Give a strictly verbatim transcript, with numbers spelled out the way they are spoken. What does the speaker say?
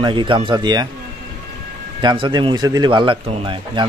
নাকি গামছা দিয়ে, গামছা দিয়ে মুছে দিলে ভালো লাগতো মনে হয়।